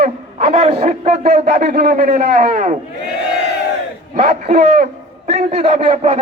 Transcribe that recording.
আমার শিক্ষকদের দাবিগুলো মেনে নেওয়া হোক। মাত্র তিনটি দাবি আপনাদের।